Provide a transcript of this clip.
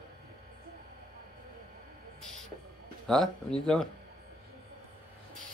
Huh? What are you doing?